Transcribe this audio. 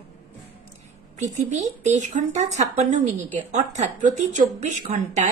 পৃথিবী 23 ঘন্টা 56 মিনিটে, অর্থাৎ প্রতি 24 ঘন্টায়।